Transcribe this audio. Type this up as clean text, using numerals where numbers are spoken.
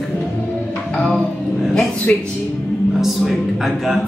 Oh, yeah, swag G. I swag. I got.